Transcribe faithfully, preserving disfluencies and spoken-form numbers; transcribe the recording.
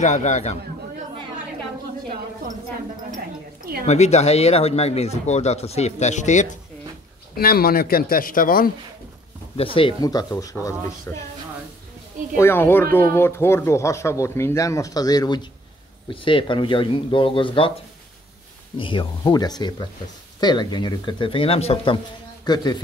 Rá, drágám. Majd vidd a helyére, hogy megnézzük oldalt a szép testét. Nem manöken teste van, de szép mutatós ló, az biztos. Igen. Olyan hordó volt, hordó hasa volt minden, most azért úgy, úgy szépen ugye, hogy dolgozgat. Jó, hú, de szép lett ez. Tényleg gyönyörű kötőfék. Én nem szoktam kötőfék.